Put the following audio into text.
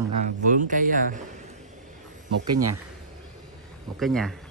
Vướng cái một cái nhà.